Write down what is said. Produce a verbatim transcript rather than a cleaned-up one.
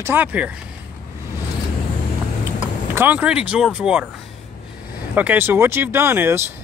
Top here. Concrete absorbs water. Okay, so what you've done is